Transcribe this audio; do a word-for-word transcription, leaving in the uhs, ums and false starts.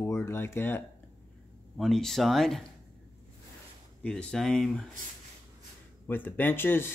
Board like that on each side. Do the same with the benches.